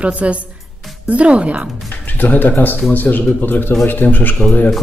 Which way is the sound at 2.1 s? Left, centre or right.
Left.